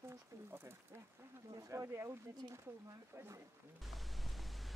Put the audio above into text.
Okay. Ja, jeg tror, det er jo de ting på mark.